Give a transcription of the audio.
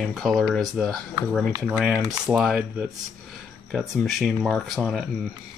Color as the Remington Rand slide that's got some machine marks on it and